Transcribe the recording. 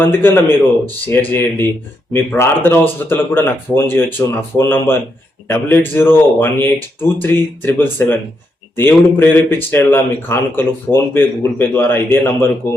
మందికన్నా మీరు షేర్ చేయండి. మీ ప్రార్థన అవసరతలకు కూడా నాకు ఫోన్ చేయొచ్చు. నా ఫోన్ నంబర్ 8801823777. దేవుడు ప్రేరేపించిన మీ కానుకలు PhonePe, Google pay ద్వారా ఇదే నంబరుకు.